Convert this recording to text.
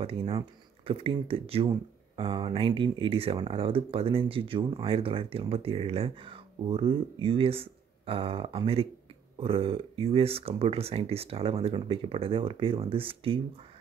பார்த்தீங்கன்னா 15th June 1987, அதாவது 15 June 1987இல் ஒரு யூஎஸ் கம்ப்யூட்டர் சயின்டிஸ்டால் வந்து கண்டுபிடிக்கப்பட்டது. அவர் பேர் வந்து ஸ்டீவ்.